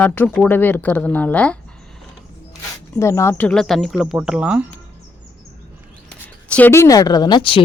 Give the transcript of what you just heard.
நாற்றும் கூடவே இருக்கிறதுனால இந்த நாற்றுகளை தண்ணிக்குள்ளே போட்டுடலாம். செடி நடுறதுனா.